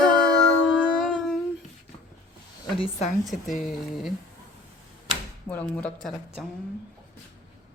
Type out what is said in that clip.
우리 쌍치들 무럭무럭 자랐죠.